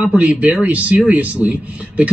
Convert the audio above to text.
Property very seriously. The